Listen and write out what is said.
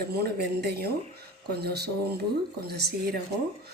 3 வெந்தயம், கொஞ்சம் சோம்பு, கொஞ்சம் சீரகம்,